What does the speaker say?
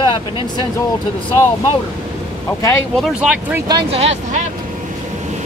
Up and then sends oil to the saw motor. Okay, well there's like three things that has to happen.